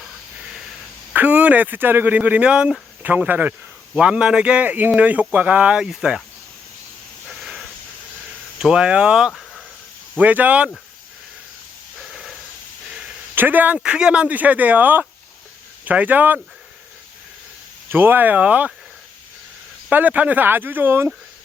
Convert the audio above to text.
큰 S자를 그리면 경사를 완만하게 읽는 효과가 있어요. 좋아요. 우회전. 최대한 크게 만드셔야 돼요. 좌회전. 좋아요. 빨래판에서 아주 좋은.